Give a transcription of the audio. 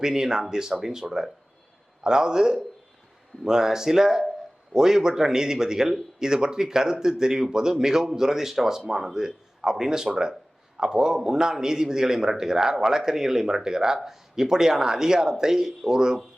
Opinion on this அப்படின்னு சொல்கிறார். அதாவது சில ஓய்வு பெற்ற நீதிபதிகள் இது பற்றி கருத்து தெரிவிப்பது மிகவும் துரதிர்ஷ்டவசமானது அப்படின்னு சொல்கிறார். அப்போது முன்னாள் நீதிபதிகளை மிரட்டுகிறார், வழக்கறிஞர்களை மிரட்டுகிறார். இப்படியான அதிகாரத்தை ஒரு